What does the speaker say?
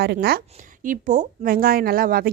பாருங்க. இப்போது வெங்காயம் நல்லா வதங்கி.